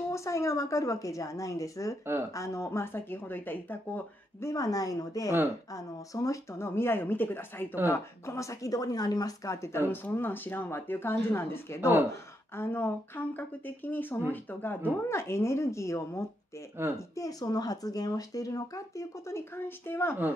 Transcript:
詳細がわかるわけじゃないんです。まあ、先ほど言ったイタコではないので、その人の未来を見てくださいとか、この先どうになりますかって言ったら、そんなん知らんわっていう感じなんですけど、感覚的にその人がどんなエネルギーを持っていて、その発言をしているのかっていうことに関しては、